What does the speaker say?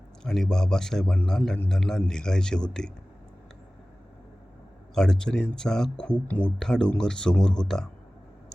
आणि बाबासाहेबांना लंडनला निघायचे होते. अडचणींचा खूप मोठा डोंगर समोर होता.